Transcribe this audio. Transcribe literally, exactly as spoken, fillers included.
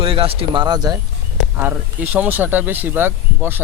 করে গাছটি মারা যায়। আর এই সমস্যাটা বেশিরভাগ বর্ষা।